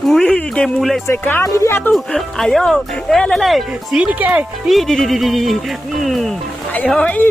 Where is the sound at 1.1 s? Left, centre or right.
Left.